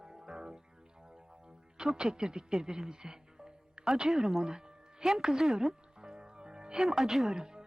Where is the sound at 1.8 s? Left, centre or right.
Right.